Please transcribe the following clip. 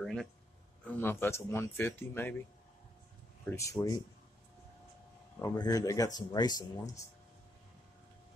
In it. I don't know if that's a 150 maybe. Pretty sweet. Over here they got some racing ones.